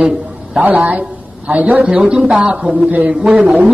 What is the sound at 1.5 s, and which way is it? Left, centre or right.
Speech, right.